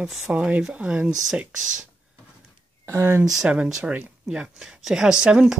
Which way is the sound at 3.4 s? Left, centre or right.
Centre.